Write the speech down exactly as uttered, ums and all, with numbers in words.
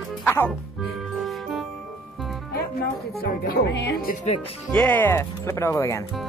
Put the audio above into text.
Ow! I got melted something in my hand. It's fixed. Yeah, yeah, flip it over again.